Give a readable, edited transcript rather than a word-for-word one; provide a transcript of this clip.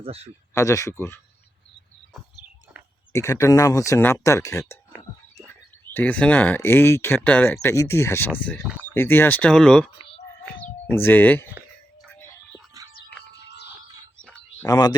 হাজার শুকুর। এই ক্ষেতটার নাম হচ্ছে নাপ্তার ক্ষেত, ঠিক আছে না? এই ক্ষেতটার একটা ইতিহাস আছে। ইতিহাসটা হলো যে আমাদের।